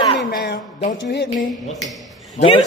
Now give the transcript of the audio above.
Me, ma'am. Don't you hit me. You